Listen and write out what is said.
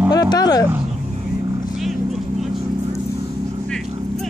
What about it?